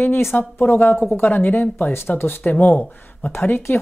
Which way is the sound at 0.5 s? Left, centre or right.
Left.